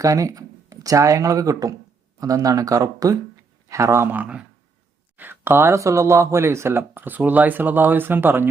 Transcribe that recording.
ചായങ്ങളൊക്കെ കിട്ടും. അതെന്താണ്? കറുപ്പ് ഹറാമാണ്. ഖാല സല്ലല്ലാഹു അലൈഹി വസല്ലം, റസൂലുള്ളാഹി സ്വല്ലല്ലാഹു അലൈഹി വസല്ലം പറഞ്ഞു.